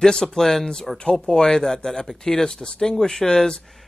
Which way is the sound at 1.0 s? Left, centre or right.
Left.